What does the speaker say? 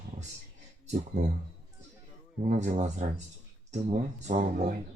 Ось цю книгу. І вона взяла з радістю. Тому, слава Богу.